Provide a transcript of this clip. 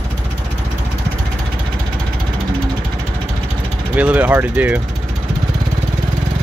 It'll be a little bit hard to do.